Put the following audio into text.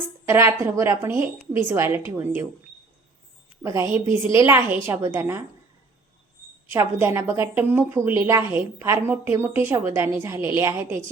रात्रभर आपण हे भिजवायला ठेवून देऊ. बघा, हे भिजलेलं आहे साबुदाणा. साबुदाणा बघा टम्म फुगलेला आहे. फार मोठे मोठे साबुदाणे झालेले आहे त्याचे.